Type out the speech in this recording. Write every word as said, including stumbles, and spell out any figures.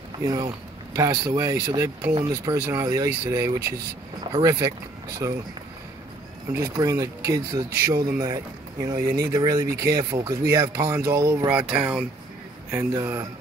You know, passed away. So they're pulling this person out of the ice today, which is horrific. So I'm just bringing the kids to show them that, you know, you need to really be careful because we have ponds all over our town, and uh,